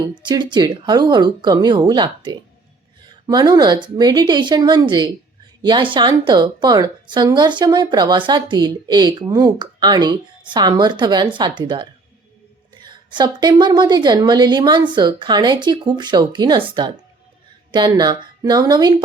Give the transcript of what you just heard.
चिडचिड हळूहळू कमी होऊ लागते. म्हणूनच मेडिटेशन म्हणजे या शांत पण संघर्षमय प्रवासातील एक मूक आणि सामर्थ्यवान साथीदार. सप्टेंबरमध्ये जन्मलेली माणसं खाण्याची खूप शौकीन असतात. त्यांना नवनवीन.